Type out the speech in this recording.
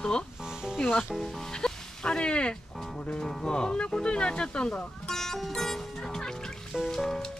今あれ、これはこんなことになっちゃったんだ。